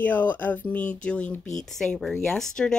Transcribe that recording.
Of me doing Beat Saber yesterday.